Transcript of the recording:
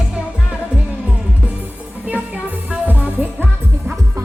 เอวหน้ารถแห่ เดี๋ยวเดี๋ยวเอาผิดทางที่ทำ